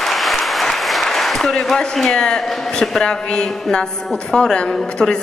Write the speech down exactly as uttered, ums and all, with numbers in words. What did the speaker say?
Który właśnie przyprawi nas utworem, który